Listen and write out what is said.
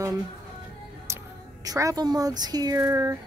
Travel mugs here.